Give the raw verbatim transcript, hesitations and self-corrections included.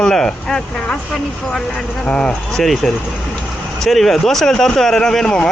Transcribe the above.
இல்லை. கிராஸ் பண்ணி போடலான்னு. ஆ சரி சரி சரி. தோசைகள் தவிர்த்து வேறு எதாவது வேணுமாம்மா?